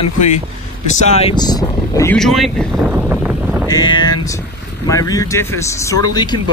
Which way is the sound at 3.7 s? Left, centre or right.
Centre.